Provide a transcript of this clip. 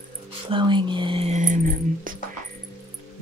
Flowing in and.